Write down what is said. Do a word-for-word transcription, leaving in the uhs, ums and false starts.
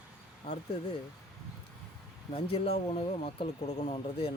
அடுத்தது நஞ்சில்லா உணவை மக்களுக்கு கொடுக்கணுன்றது.